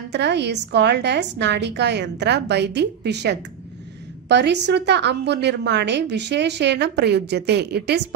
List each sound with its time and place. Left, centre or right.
0.1 s a woman's voice: right